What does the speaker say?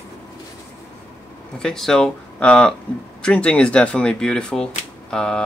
Okay, so printing is definitely beautiful.